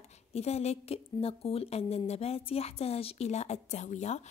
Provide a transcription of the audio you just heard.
لذلك نقول أن النبات يحتاج إلى التهوية.